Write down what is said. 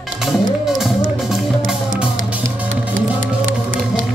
네, 수고하셨습니다. 이상으로 오늘.